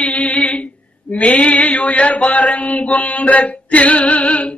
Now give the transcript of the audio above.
மீயுயர் பரங்குன்றத்தில்.